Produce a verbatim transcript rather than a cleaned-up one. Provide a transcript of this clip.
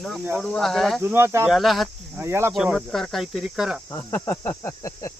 कडवा आहे. जुना ताप याला हा याला परवडायचा. चमत्कार काहीतरी करा.